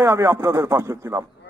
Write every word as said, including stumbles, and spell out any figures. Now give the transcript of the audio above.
আমি আপনাদের পাশে ছিলাম।